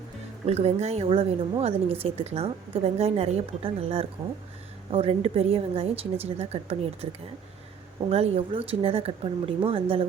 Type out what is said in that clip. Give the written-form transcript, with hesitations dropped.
உங்களுக்கு வெங்காயம் எவ்வளோ வேணுமோ அதை நீங்கள் சேர்த்துக்கலாம். இதுக்கு வெங்காயம் நிறைய போட்டால் நல்லாயிருக்கும். ஒரு 2 பெரிய வெங்காயம் சின்ன சின்னதாக கட் பண்ணி எடுத்திருக்கேன். உங்களால் எவ்வளோ சின்னதாக கட் பண்ண முடியுமோ அந்த அளவுக்கு.